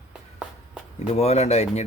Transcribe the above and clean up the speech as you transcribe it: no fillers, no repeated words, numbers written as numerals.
ഇതുപോലെ അരിഞ്ഞിട്ട്.